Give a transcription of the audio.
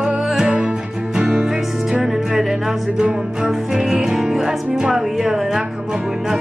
Faces turning red and eyes are going puffy. You ask me why we yell and I come up with nothing.